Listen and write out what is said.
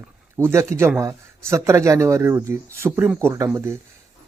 उद्या की जेव्हा 17 जानेवारी रोजी सुप्रीम कोर्टामध्ये.